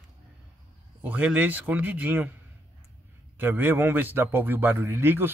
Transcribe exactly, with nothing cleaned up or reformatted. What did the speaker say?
O relé escondidinho. Quer ver? Vamos ver se dá pra ouvir o barulho. Liga o